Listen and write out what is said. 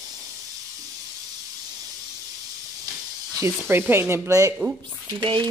She's spray painting it black. Oops, today.